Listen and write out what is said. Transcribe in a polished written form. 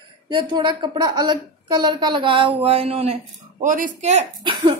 ये थोड़ा कपड़ा अलग कलर का लगाया हुआ है इन्होंने। और इसके।